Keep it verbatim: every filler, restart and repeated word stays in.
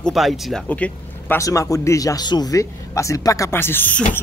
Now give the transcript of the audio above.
Pa Haïti là, ok? Parce que Marco déjà sauvé, parce qu'il pas qu'à passer sous.